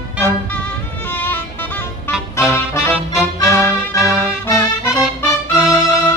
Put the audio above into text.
(no speech)